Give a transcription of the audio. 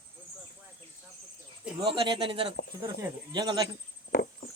लोकांनी येताना जरा सुधारच नाही जंगल दाखव.